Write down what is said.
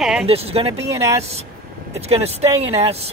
And this is going to be an S. It's going to stay an S.